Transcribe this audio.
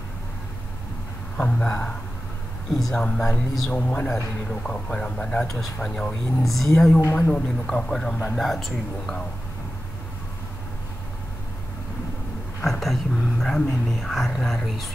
Amba iza mali zo mwana zililo kakwa amba ndatso zifanyao, indzia yo mwana ulilo kakwa amba ndatso idungao. Ata imramene harina réussite.